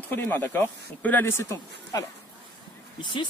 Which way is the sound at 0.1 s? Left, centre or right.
Left.